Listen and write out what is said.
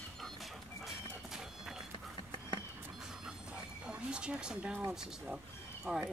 Oh, he's checks and balances, though. All right.